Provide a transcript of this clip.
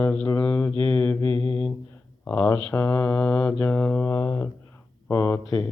বাজলো যে বীণ আসা যাওয়ার পথে।